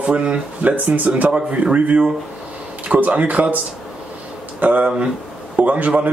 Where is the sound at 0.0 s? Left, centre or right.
Right.